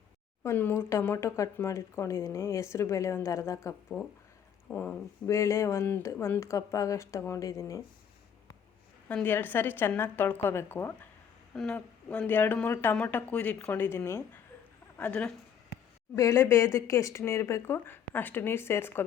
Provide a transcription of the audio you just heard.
ಒಂದು 3 tomato cut ಮಾಡಿಟ್ಕೊಂಡಿದ್ದೀನಿ. ಹೆಸ್ರು ಬೇಳೆ ಒಂದು ಅರ್ಧ ಕಪ್ಪು, ಬೇಳೆ ಒಂದು ಕಪ್ಪಾಗಷ್ಟು ತೊಗೊಂಡಿದ್ದೀನಿ. ಒಂದು 2 ಸಾರಿ ಚೆನ್ನಾಗಿ ತೊಳ್ಕೊಬೇಕು. ಒಂದು 2-3 ಟೊಮೊಟೊ ಕುಯ್ದಿಟ್ಕೊಂಡಿದ್ದೀನಿ. ಅದನ್ನು ಬೇಳೆ ಬೇಯೋದಕ್ಕೆ ಎಷ್ಟು ನೀರು ಬೇಕು ಅಷ್ಟು ನೀರು ಸೇರಿಸ್ಕೋಬೇಕು.